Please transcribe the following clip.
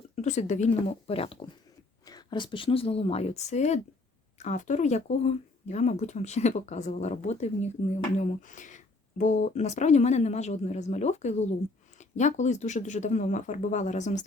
Досить довільному порядку. Розпочну з Лоломаю. Це автору, якого я, мабуть, вам ще не показувала роботи в ньому. Бо насправді в мене нема жодної розмальовки Лулу. Я колись дуже-дуже давно фарбувала разом з